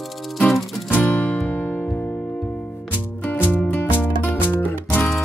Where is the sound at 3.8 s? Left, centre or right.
Left.